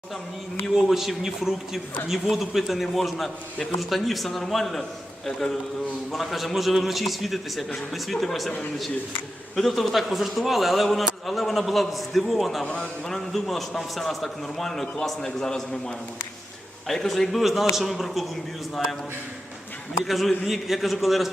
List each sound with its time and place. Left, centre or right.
0.6 s a man's voice: centre
9.6 s a man's voice: centre
16.8 s a man's voice: centre
20.1 s a man's voice: centre